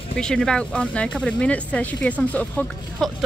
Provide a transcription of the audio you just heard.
Which in about, I don't know, a couple of minutes there should be some sort of hot